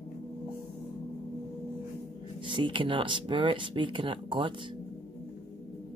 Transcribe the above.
Seeking out spirit, speaking at God.